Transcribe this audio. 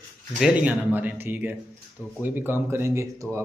वेलियाँ ना मारें, ठीक है। तो कोई भी काम करेंगे तो आप।